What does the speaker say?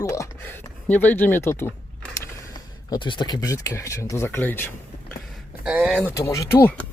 Kurwa, nie wejdzie mnie to tu. A tu jest takie brzydkie, chciałem to zakleić. No to może tu.